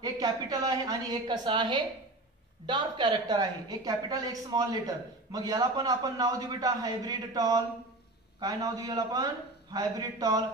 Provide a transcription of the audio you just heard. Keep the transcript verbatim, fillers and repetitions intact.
एक कॅपिटल आहे आणि एक कसा आहे? ड्वार्फ कॅरेक्टर आहे. एक कॅपिटल, एक स्मॉल लेटर. मग याला पण आपण नाव देऊ बेटा हायब्रिड टॉल. काय नाव देऊ याला आपण? Hybrid tall.